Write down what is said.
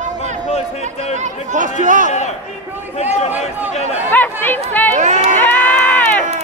Pull his head down. Posture up. Pinch your hands together. 15 seconds. Yeah!